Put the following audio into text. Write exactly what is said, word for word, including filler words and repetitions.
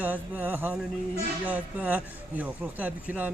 Yaz be halini yaz be. Yoklukta bükülen.